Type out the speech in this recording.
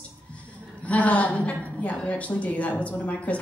Yeah, we actually do. That was one of my Christmas.